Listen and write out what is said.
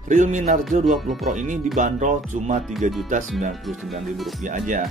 Realme Narzo 20 Pro ini dibanderol cuma Rp3.099.000 aja.